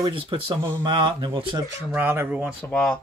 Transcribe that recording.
We just put some of them out, and then we'll switch them around every once in a while.